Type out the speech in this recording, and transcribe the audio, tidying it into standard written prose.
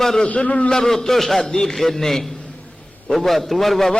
রসুলুল্লাহর অত শাদি কেনে? ওবা, তুমার বাবা।